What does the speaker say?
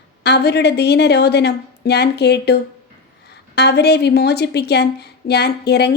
അവരുടെ ദീനരോദനം ഞാൻ കേട്ടു. അവരെ വിമോചിപ്പിക്കാൻ ഞാൻ ഇറങ്ങി.